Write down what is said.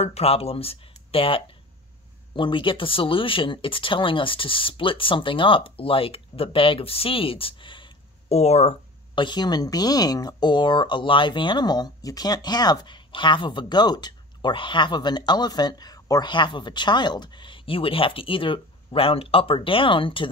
Problems that when we get the solution, it's telling us to split something up, like the bag of seeds or a human being or a live animal. You can't have half of a goat or half of an elephant or half of a child. You would have to either round up or down to